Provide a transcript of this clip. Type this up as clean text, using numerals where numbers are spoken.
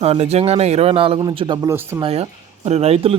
నిజంగానే 24 నుంచి డబ్బులు వస్తున్నాయా? మరి రైతులు